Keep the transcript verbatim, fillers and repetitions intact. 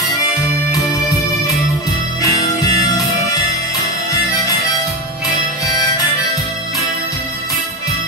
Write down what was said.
(no speech)